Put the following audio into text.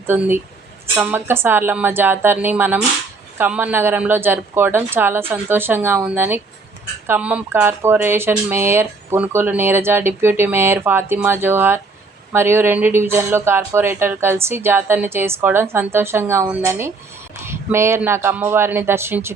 ఉంది. సమ్మక్క సారలమ్మ జాతరని మనం ఖమ్మం నగరంలో జరుపుకోవడం చాలా సంతోషంగా ఉందని Khammam corporation mayor Punukulu Neeraja, deputy mayor Fatima Johar మరియు రెండు డివిజన్లో కార్పొరేటర్ కలిసి జాతరని చేసుకోవడం సంతోషంగా ఉందని మేయర్ నాకు అమ్మవారిని దర్శించు.